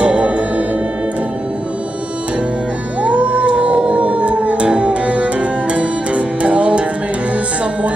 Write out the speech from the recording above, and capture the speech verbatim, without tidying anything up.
Help me, someone.